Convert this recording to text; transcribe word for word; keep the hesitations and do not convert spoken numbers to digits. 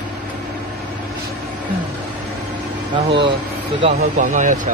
然后丝杠和光杠也切。